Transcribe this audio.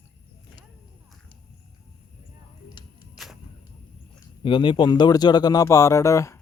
ഇതൊന്ന് ഈ പൊന്ത പിടിച്ച് കിടക്കുന്ന ആ പാറയുടെ